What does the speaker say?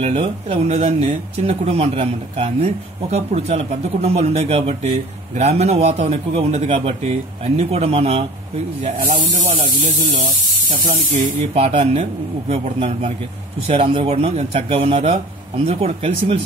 పిల్లలు ఇలా ఉండేదాన్ని చిన్న కుటుంబం అంటారు అన్నమాట. కానీ ఒకప్పుడు చాలా పెద్ద కుటుంబాలు ఉండేవి కాబట్టి గ్రామీణ వాతావరణం ఎక్కువగా ఉండేది కాబట్టి అన్ని కూడా మన ఎలా ఉండేవాళ్ళు ఆ విలేజ్లో చెప్పడానికి ఈ పాఠాన్ని ఉపయోగపడుతుంది మనకి. చూసారు, అందరూ కూడా ఎంత చక్కగా ఉన్నారో, అందరూ కూడా కలిసిమెలిసి.